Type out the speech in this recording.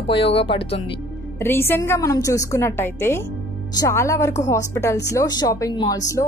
ఉపయోగపడుతుంది. రీసెంట్గా మనం చూసుకున్నట్టయితే చాలా వరకు హాస్పిటల్స్లో, షాపింగ్ మాల్స్లో